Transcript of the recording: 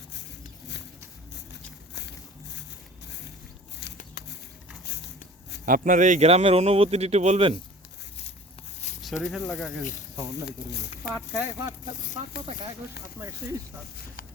আপনার এই গ্রামের অনুভূতিটি একটু বলবেন? শরীফের লাগা সমন্বয় করে। পাট খায়, পাট পাতা খায়, খুব স্বাদ লাগে, সেই স্বাদ।